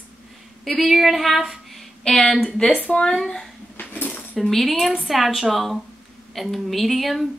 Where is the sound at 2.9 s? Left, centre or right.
Left.